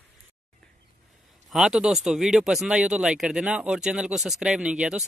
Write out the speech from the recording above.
हाँ तो दोस्तों, वीडियो पसंद आई हो तो लाइक कर देना और चैनल को सब्सक्राइब नहीं किया तो।